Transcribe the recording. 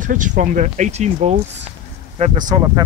From the 18 volts that the solar panel.